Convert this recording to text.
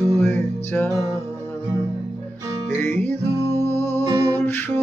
যায় এই দূর।